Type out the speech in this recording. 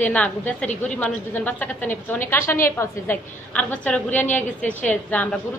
না বেচারি গরিব মানুষ দুজন বাচ্চা কাচ্চা নিয়ে অনেক আশা নিয়ে পালছে, যাই আর বছরে ঘুরিয়ে নিয়ে গেছে সে, যা আমরা গরু।